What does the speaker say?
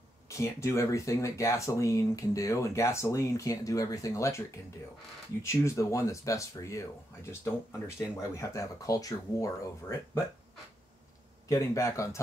can't do everything that gasoline can do, and gasoline can't do everything electric can do. You choose the one that's best for you. I just don't understand why we have to have a culture war over it. But getting back on topic.